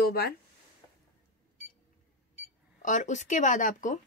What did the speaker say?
दो बार, और उसके बाद आपको